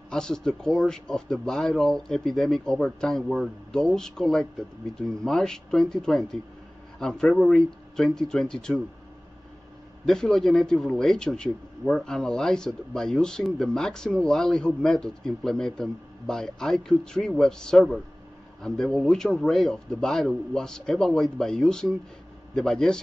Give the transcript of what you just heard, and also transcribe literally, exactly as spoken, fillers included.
Assess the course of the viral epidemic over time were those collected between March twenty twenty and February twenty twenty-two. The phylogenetic relationships were analyzed by using the maximum likelihood method implemented by I Q three web server, and the evolution rate of the virus was evaluated by using the Bayesian